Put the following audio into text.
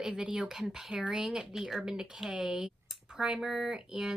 A video comparing the Urban Decay primer and